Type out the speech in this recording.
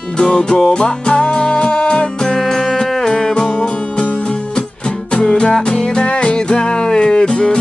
どこまでも繋いでいたい。